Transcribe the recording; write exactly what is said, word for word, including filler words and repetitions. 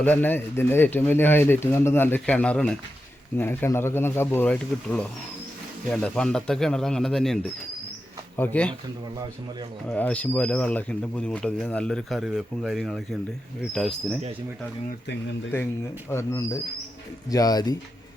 അതുപോലെ തന്നെ ഇതിന്റെ ഏറ്റവും വലിയ ഹൈലൈറ്റ് എന്ന് പറഞ്ഞാൽ നല്ല കിണറാണ്. ഇങ്ങനെ കിണറൊക്കെ നമുക്ക് അപൂർവമായിട്ട് കിട്ടുള്ളൂ. വേണ്ട, പണ്ടത്തെ കിണർ അങ്ങനെ തന്നെയുണ്ട്. ഓക്കെ, വെള്ളം ആവശ്യം പോലെ ആവശ്യം പോലെ വെള്ളമൊക്കെ ഉണ്ട്, ബുദ്ധിമുട്ടൊന്നുമില്ല. നല്ലൊരു കറിവേപ്പും കാര്യങ്ങളൊക്കെ ഉണ്ട് വീട്ടാവശ്യത്തിന്. അത്യാവശ്യം വീട്ടാവശ്യങ്ങൾ തെങ്ങുണ്ട്. തെങ്ങ് ഒരെണ്ണമുണ്ട്, ജാതി.